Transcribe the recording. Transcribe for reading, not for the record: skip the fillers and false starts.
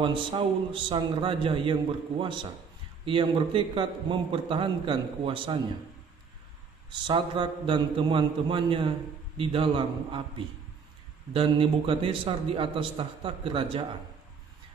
Saul, sang raja yang berkuasa, yang bertekad mempertahankan kuasanya. Sadrak dan teman-temannya di dalam api, dan Nebukadnezar di atas takhta kerajaan.